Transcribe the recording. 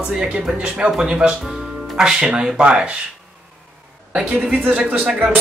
Jakie będziesz miał, ponieważ aż się najebałeś. Ale kiedy widzę, że ktoś nagrał